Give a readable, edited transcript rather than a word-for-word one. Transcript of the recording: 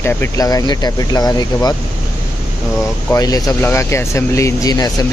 Tappet लगाएंगे। Tappet लगाने के बाद कॉइल ये सब लगा के assembly, engine assembly.